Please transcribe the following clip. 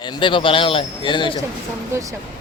എന്താ ഇപ്പൊ പറയാനുള്ളത് ഈ ഒരു നിമിഷം? സന്തോഷം.